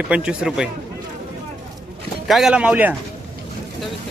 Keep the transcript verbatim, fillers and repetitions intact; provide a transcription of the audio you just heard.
पंचवीस रुपये. काय गेला माऊल्या?